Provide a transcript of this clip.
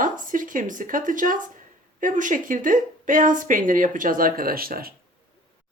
Sirkemizi katacağız ve bu şekilde beyaz peynir yapacağız arkadaşlar.